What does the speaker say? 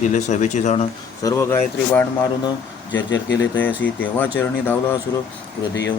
दिले सभेची जाण. सर्व गायत्री बाण मारून जर्जर केले तयासी. तेव्हा चरणी धावला असुर क्रोधी येऊन.